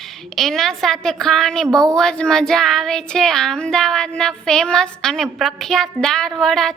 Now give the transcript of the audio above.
એના સાથે ખાવાની બહુ જ મજા આવે છે. આ અમદાવાદના ફેમસ અને પ્રખ્યાત દાળ વડા.